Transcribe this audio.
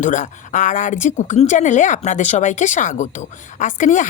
বন্ধুরা, RRG cooking চ্যানেলে আপনাদের সবাইকে স্বাগত। আজকে নিয়ে